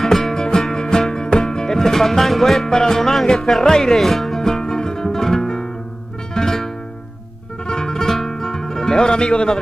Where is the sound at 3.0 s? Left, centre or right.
Centre.